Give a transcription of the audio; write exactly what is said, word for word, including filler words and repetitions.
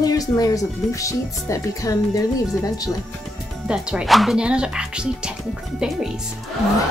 Layers and layers of leaf sheets that become their leaves eventually. That's right, and bananas are actually technically berries.